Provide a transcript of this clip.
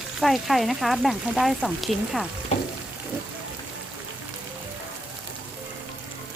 ใส่ไข่นะคะ แบ่งให้ได้ 2 ชิ้นค่ะ